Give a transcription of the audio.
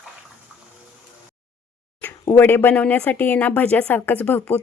वडे बनवण्यासाठी ना भज्यासारखंच भरपूर.